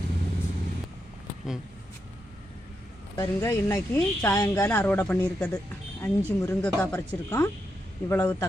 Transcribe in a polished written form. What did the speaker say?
பாருங்க, இன்னைக்கு சாயங்காலம் அறுவடை பண்ணியிருக்குது. 5 முருங்கைக்காய் பறிச்சிருக்கோம். இவ்வளவு.